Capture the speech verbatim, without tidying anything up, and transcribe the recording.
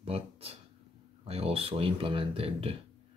But I also implemented.